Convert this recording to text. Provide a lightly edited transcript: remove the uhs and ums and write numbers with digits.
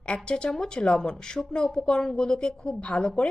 1 চা চামচ লবণ। শুকনো উপকরণগুলোকে খুব ভালো করে